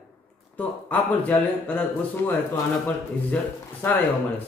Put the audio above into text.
તો આ પણ ચાલે, કદાચ ઓછું હોય તો આના પર રિઝલ્ટ સારા એવા મળે.